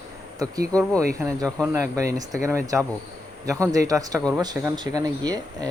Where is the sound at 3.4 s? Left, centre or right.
Centre.